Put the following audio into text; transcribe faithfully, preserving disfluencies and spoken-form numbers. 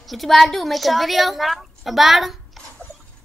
What you about to do? Make a video about him?